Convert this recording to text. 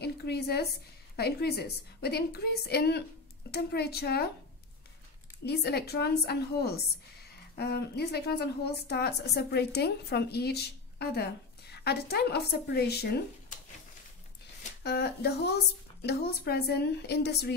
increases. With increase in temperature, these electrons and holes starts separating from each other. At the time of separation, the holes present in this